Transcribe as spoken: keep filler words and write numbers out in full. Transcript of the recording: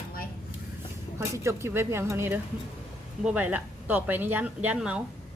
ไว้ เขาสิจบคลิปไว้เพียงเท่านี้เด้อ บ่ไหวละ ต่อไปนี้ยันยันเมา